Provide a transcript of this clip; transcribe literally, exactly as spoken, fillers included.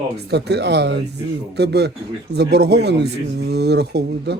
Стати... А, з- тебе заборгованість вираховують, да?